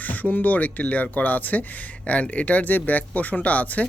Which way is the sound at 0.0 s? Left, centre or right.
Left.